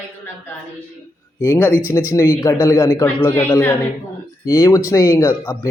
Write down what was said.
నాకు కాలేసి. ఏం కాదు, ఈ చిన్న చిన్నవి గడ్డలు కానీ, కడుపులో గడ్డలు కానీ ఏ వచ్చినా ఏం కాదు. ఆ.